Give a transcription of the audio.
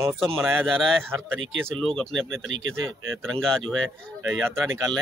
महोत्सव मनाया जा रहा है। हर तरीके से लोग अपने अपने तरीके से तिरंगा जो है यात्रा निकाल रहे हैं।